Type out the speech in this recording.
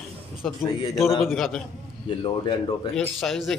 उसका 2 रुपये दिखाते हैं। ये लोड है अंडों पे। ये साइज़।